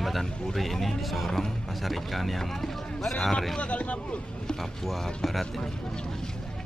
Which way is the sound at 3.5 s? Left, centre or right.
Left.